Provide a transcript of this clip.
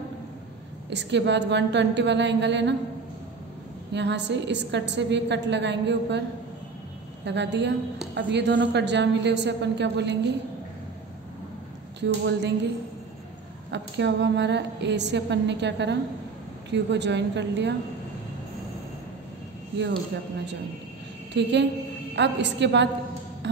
इसके बाद 120 वाला एंगल है ना, यहाँ से इस कट से भी एक कट लगाएंगे, ऊपर लगा दिया। अब ये दोनों कट जहाँ मिले उसे अपन क्या बोलेंगे, क्यू बोल देंगे। अब क्या हुआ हमारा, ए से अपन ने क्या करा, क्यू को ज्वाइन कर लिया, ये हो गया अपना ज्वाइन, ठीक है। अब इसके बाद।